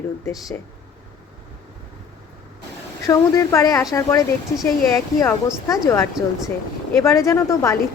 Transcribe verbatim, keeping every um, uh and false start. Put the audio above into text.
উদ্দেশ্যে। সমুদ্রের পাড়ে আসার পরে দেখছি সেই একই অবস্থা, জোয়ার চলছে। এবারে যেন তো বালির।